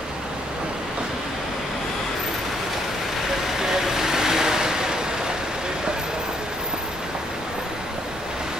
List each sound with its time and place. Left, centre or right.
3.6 s vehicle: centre